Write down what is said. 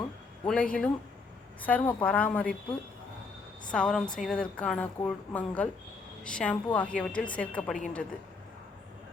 உலகிலும் சரும பராமரிப்பு, சவரம் செய்வதற்கான கூழ்மங்கள், ஷாம்பு ஆகியவற்றில் சேர்க்கப்படுகின்றது.